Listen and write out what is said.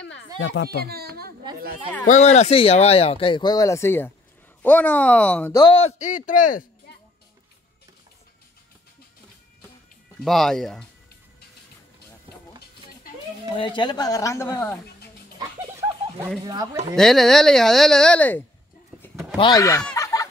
La papa. Juego de la silla, vaya, ok, juego de la silla. 1, 2 y 3. Vaya. Oye, chale para agarrándome, va. Dele, dele, hija, dele, dele. Vaya.